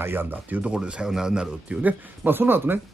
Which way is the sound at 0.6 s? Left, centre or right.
Centre.